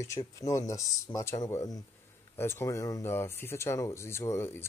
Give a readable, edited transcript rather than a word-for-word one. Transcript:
YouTube, not on this my channel, but I was commenting on the FIFA channel. He's got